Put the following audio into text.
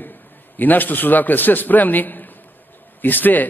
I na što su, dakle, sve spremni iz te